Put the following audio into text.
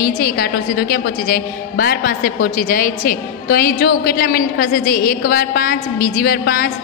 અહીં છે એ કાંટો સીધો ક્યાં પહોંચી જાય? 12 પાસે પહોંચી જાય છે. તો અહીં જો કેટલા મિનિટ ખસે છે? એક વાર 5, બીજી વાર 5.